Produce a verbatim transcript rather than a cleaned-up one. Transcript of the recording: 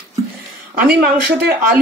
আমি মাংসতে আলু।